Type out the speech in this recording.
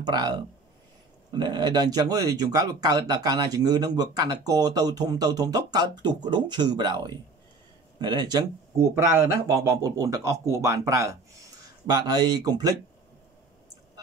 ប្រើណា។ ហើយដល់អញ្ចឹង ជួនកាលវាកើតដល់កាលណាជំងឺហ្នឹងវាកាន់តែកទៅធំទៅធំទៅ កើតផ្ទុះក្ដុងឈឺបដ ாய் ឃើញទេ។ អញ្ចឹងគួរប្រើណាបងប្អូនទាំងអស់គួរបានប្រើ បាទ។ ហើយកុំភ្លេច។